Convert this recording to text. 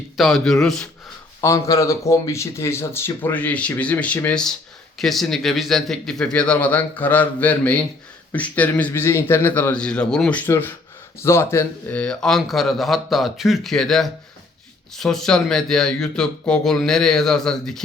İddia ediyoruz. Ankara'da kombi işi, tesisat işi, proje işi bizim işimiz. Kesinlikle bizden teklif ve fiyat almadan karar vermeyin. Müşterimiz bizi internet aracılığıyla bulmuştur. Zaten Ankara'da, hatta Türkiye'de sosyal medya, YouTube, Google nereye yazarsanız dikey.